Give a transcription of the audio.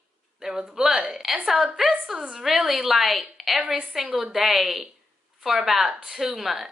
There was blood. And so this was really like every single day for about 2 months.